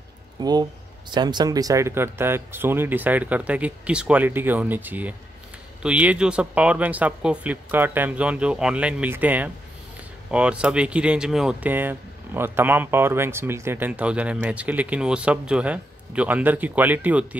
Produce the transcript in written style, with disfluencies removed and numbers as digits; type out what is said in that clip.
वो Samsung decide करता है, सोनी डिसाइड करता है कि किस क्वालिटी के होने चाहिए। तो ये जो सब पावर बैंक्स आपको फ्लिपकार्ट, अमेज़न जो ऑनलाइन मिलते हैं और सब एक ही रेंज में होते हैं, और तमाम पावर बैंक्स मिलते हैं 10,000 mAh के, लेकिन वो सब जो है, जो अंदर की क्वालिटी होती